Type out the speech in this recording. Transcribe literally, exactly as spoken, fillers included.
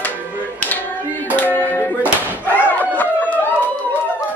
Happy birthday.